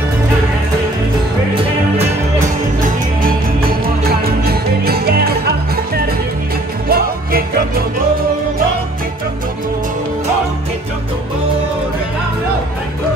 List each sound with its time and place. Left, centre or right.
3.2 s music: right
6.9 s music: right